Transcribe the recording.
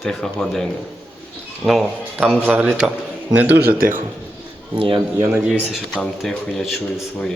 Тиха година. Ну, там взагалі-то не дуже тихо. Ні, я надіюся, що там тихо, я чую свої.